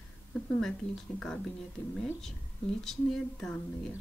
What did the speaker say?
Մտնում եք լичный կաբինետի մեջ, личные данные։